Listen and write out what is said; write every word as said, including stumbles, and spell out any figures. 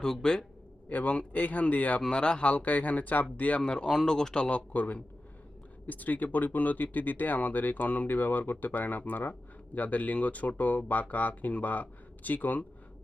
ঢুকবে এবং এখান দিয়ে আপনারা হালকা এখানে চাপ দিয়ে আপনার অন্ডকোষটা লক করবেন। স্ত্রীকে পরিপূর্ণ তৃপ্তি দিতে আমাদের এই কন্ডমটি ব্যবহার করতে পারেন আপনারা, যাদের লিঙ্গ ছোট, বাঁকা কিংবা চিকন।